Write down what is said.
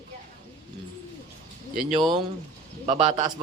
Yan yung baba taas.